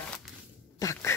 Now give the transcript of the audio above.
Tak.